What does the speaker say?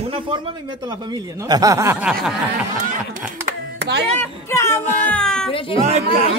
Una forma me meto en la familia, ¿no? ¡Vaya cama! ¡Ay, cama!